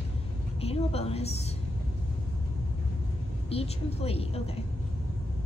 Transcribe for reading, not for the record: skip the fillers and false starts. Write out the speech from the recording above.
Annual bonus. Each employee, okay.